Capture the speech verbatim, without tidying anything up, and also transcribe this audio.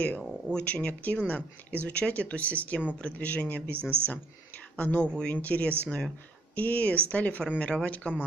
Очень активно изучать эту систему продвижения бизнеса, новую, интересную, и стали формировать команду.